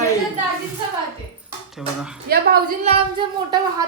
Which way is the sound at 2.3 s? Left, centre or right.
Right.